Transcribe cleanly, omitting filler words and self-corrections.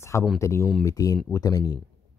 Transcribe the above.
تسحبهم تاني يوم 280.